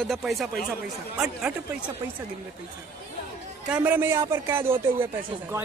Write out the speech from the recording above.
पैसा पैसा पैसा, अट अट पैसा पैसा गिन रहे पैसा। कैमरे में यहाँ पर कैद होते हुए पैसे।